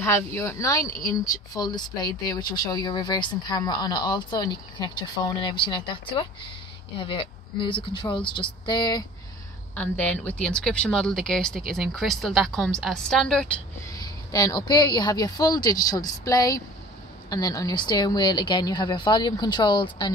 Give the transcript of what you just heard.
You have your 9-inch full display there, which will show your reversing camera on it also, and you can connect your phone and everything like that to it. You have your music controls just there, and then with the Inscription model, the gearstick is in crystal, that comes as standard. Then up here you have your full digital display, and then on your steering wheel again you have your volume controls and